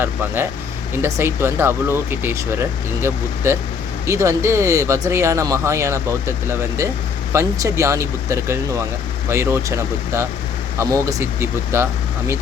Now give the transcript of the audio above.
இருப்பாங்க. இந்த சைட் வந்து அவலோகிதேஸ்வரர், இங்கே புத்தர். இது வந்து வஜ்ரயான மகாயான பௌத்தத்தில் வந்து பஞ்ச தியானி புத்தர்கள்னுவாங்க. வைரோச்சன புத்தா, அமோக சித்தி புத்தா,